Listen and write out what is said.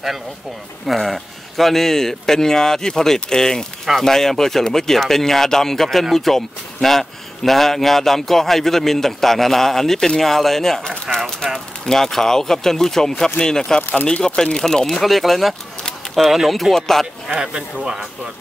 แทนของกลุ่ม ก็นี่เป็นงาที่ผลิตเองในอำเภอเฉลิมพระเกียรติเป็นงาดำครับท่านผู้ชมนะฮะงาดำก็ให้วิตามินต่างๆนานาอันนี้เป็นงาอะไรเนี่ย งาขาวครับ งาขาวครับท่านผู้ชมครับนี่นะครับ อันนี้ก็เป็นขนมเขาเรียกอะไรนะ ขนมถั่วตัด เป็นถั่ว